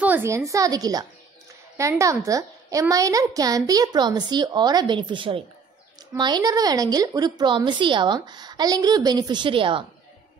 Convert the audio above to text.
ചെയ്യാൻ സാധിക്കില്ല. രണ്ടാമത്, a minor can be a promisee or a beneficiary. മൈനറിന് വേണമെങ്കിൽ ഒരു പ്രോമിസി ആവാം, അല്ലെങ്കിൽ ഒരു ബെനിഫിഷ്യറി ആവാം.